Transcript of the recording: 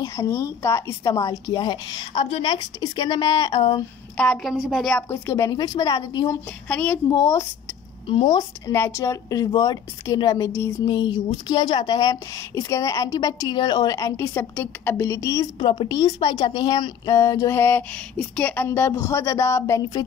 हनी का इस्तेमाल किया है। अब जो नेक्स्ट इसके अंदर मैं ऐड करने से पहले आपको इसके बेनिफिट्स बता देती हूँ। हनी एक most natural revered skin remedies में यूज़ किया जाता है। इसके अंदर एंटीबैक्टीरियल और antiseptic abilities properties पाई जाते हैं। जो है इसके अंदर बहुत ज़्यादा बेनिफिट।